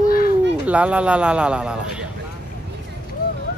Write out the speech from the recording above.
La la la la la la la.